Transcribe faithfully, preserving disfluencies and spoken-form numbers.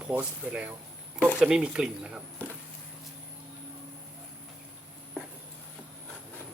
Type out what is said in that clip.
โพสต์ไปแล้ว ก็จะไม่มีกลิ่นนะครับ